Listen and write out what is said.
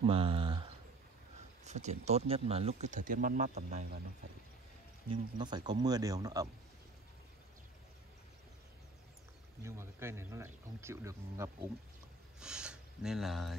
Mà phát triển tốt nhất mà lúc cái thời tiết mát mát tầm này, và nó phải, nhưng nó phải có mưa đều, nó ẩm. Nhưng mà cái cây này nó lại không chịu được ngập úng, nên là.